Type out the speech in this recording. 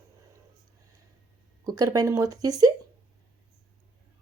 Cooker పైన మూత తీసి.